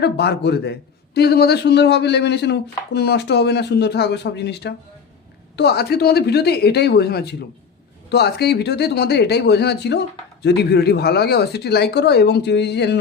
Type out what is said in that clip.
বার করে দেয়। তাহলে তোমাদের সুন্দরভাবে লেমিনেশন কোনো নষ্ট হবে না, সুন্দর থাকবে সব জিনিসটা। তো আজকে তোমাদের ভিডিওতে এটাই বোঝানো ছিল। তো আজকে এই ভিডিওতে তোমাদের এটাই বোঝানো ছিল। যদি ভিডিওটি ভালো লাগে অবশ্যই লাইক করো এবং চ্যানেল।